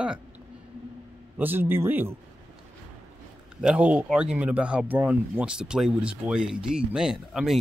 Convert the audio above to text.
Let's just be real. That whole argument about how Bron wants to play with his boy AD, man, I mean,